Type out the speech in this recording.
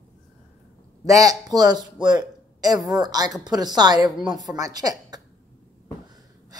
That plus whatever I could put aside every month for my check.